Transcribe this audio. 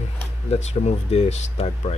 Let's remove this tag primer.